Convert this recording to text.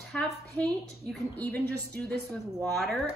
Have paint, you can even just do this with water.